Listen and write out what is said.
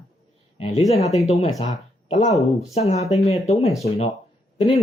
45သိန်းသုံးမဲ့အစားတစ်လကို15သိန်းပဲသုံးမယ်ဆိုရင်တော့တနေ့။